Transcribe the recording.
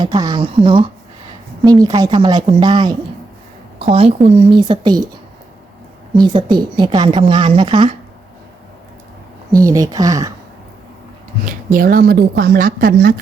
วทางเนาะ ไม่มีใครทำอะไรคุณได้ ขอให้คุณมีสติ มีสติในการทำงานนะคะ นี่เลยค่ะ เดี๋ยวเรามาดูความรักกันนะคะ